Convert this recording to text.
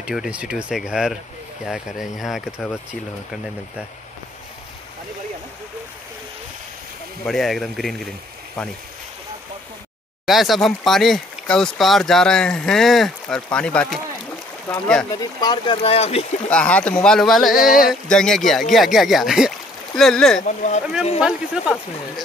Institute से घर, क्या करें, यहाँ आके थोड़ा बहुत चिल करने मिलता है। बढ़िया एकदम ग्रीन ग्रीन पानी। गाइस अब हम पानी का उस पार जा रहे हैं और पानी बाती तो हम लोग नदी पार कर रहे हैं अभी। हाथ मोबाइल वोबाइल, ए, जंगे गया गया गया गया। ले ले। मेरा मोबाइल किसके पास में है?